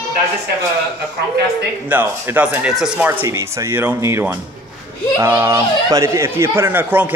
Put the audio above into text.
Does this have a Chromecast stick? No, it doesn't. It's a smart TV, so you don't need one. But if you put in a Chromecast,